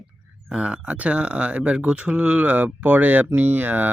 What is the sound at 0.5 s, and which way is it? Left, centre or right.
Speech, centre.